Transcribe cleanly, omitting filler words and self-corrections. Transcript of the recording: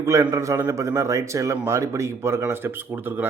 Entrance ஆனே பார்த்தீங்கன்னா right சைடில் மாடிப்படிக்கு போகிறதுக்கான ஸ்டெப்ஸ் கொடுத்துருக்காங்க.